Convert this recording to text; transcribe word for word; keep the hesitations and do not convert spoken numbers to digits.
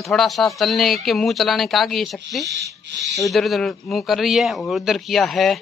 थोड़ा सा चलने के मुंह चलाने का आ गई शक्ति, इधर उधर मुंह कर रही है और उधर किया है।